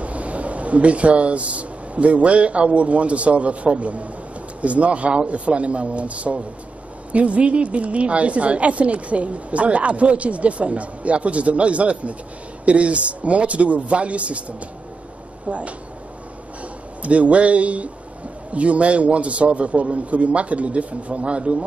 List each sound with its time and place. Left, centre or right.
0.0 s a woman's voice: right
15.5 s a woman's voice: right
17.0 s a woman's voice: right